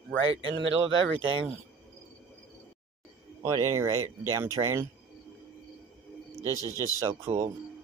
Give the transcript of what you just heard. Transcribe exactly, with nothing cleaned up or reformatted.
Right in the middle of everything. Well, at any rate, damn train. This is just so cool.